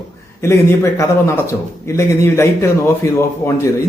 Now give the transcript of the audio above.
ഇല്ലെങ്കിൽ നീ പോയി കതവ് നടച്ചോ, ഇല്ലെങ്കിൽ നീ ലൈറ്റ് ഒന്ന് ഓഫ് ചെയ്ത് ഓൺ ചെയ്തോ.